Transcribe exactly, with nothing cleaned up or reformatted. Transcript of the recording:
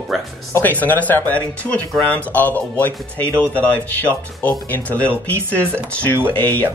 Breakfast. Okay, so I'm gonna start by adding two hundred grams of white potato that I've chopped up into little pieces to a